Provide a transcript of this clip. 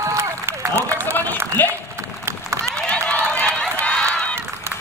お客様に礼。